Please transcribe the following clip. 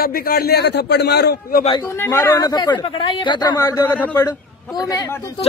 अब भी काट लिया थप्पड़ मारो यो भाई, मारो ना थप्पड़, क्या तरह मार दिया थप्पड़?